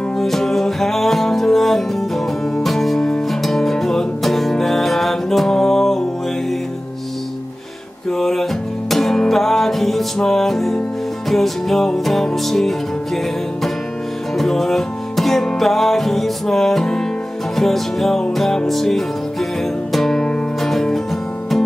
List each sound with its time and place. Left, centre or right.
0.2 s music: centre
8.1 s music: centre
14.4 s music: centre